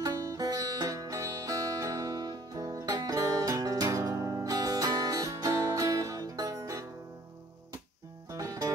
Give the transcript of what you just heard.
(no speech)